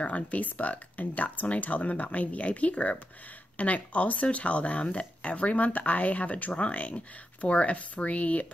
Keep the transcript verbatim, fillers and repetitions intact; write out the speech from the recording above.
On Facebook, and that's when I tell them about my V I P group. And I also tell them that every month I have a drawing for a free